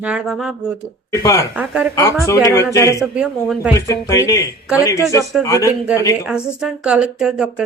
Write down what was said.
નિહાળવામાં આવ્યું હતું. પર આ કાર્યક્રમમાં સૌની વ્યારાના વચ્ચે ધારાસભ્ય મોહનભાઈ ઉપસ્થિત કોંકણી, થઈને મને વિશેષ કલેક્ટર ડોક્ટર વિપિન આનંદ અને ગર્ગે, assistant collector doctor.